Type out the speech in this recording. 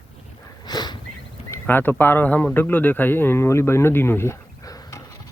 હા, તો પારો સામે ઢગલો દેખાય છે, એની ઓલી બાજુ નદીનું છે.